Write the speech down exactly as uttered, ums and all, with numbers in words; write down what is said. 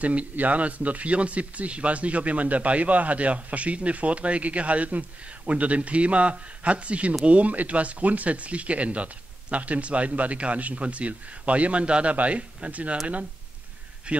Dem Jahr neunzehnhundertvierundsiebzig, ich weiß nicht, ob jemand dabei war, hat er verschiedene Vorträge gehalten unter dem Thema: Hat sich in Rom etwas grundsätzlich geändert nach dem Zweiten Vatikanischen Konzil? War jemand da dabei? Kann sich noch erinnern?